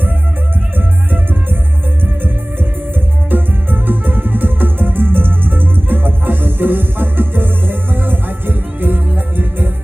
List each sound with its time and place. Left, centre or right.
0.8 s music: right
3.2 s music: right